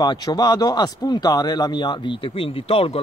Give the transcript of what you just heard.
Faccio? Vado a spuntare la mia vite, quindi tolgo